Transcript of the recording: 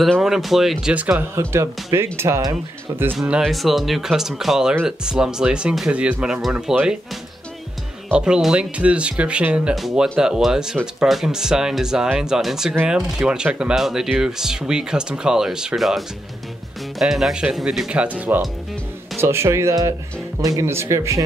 The number one employee just got hooked up big time with this nice little new custom collar that Slum's lacing because he is my number one employee. I'll put a link to the description what that was. So it's Barkenstein Designs on Instagram if you want to check them out. They do sweet custom collars for dogs. And actually I think they do cats as well. So I'll show you that, link in the description.